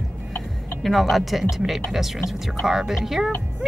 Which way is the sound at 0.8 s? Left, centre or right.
Centre.